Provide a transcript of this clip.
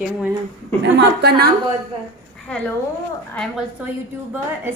हुए हैं। मैम आपका नाम? Hello, I am also YouTuber.